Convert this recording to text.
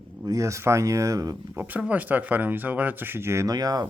Jest fajnie obserwować to akwarium i zauważyć, co się dzieje. No ja